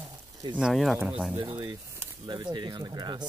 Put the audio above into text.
No, you're not going to find it. Literally levitating on the grass.